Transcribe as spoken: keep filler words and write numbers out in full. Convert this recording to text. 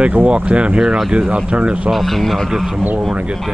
Take a walk down here and I'll get I'll turn this off and I'll get some more when I get down.